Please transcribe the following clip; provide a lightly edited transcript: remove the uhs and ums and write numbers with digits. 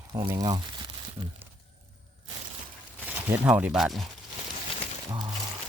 โอ้แมงเงา เฮ็ดเฮาดิบาดนี่